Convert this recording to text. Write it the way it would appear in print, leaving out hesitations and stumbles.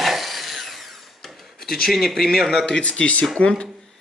В течение примерно 30 секунд.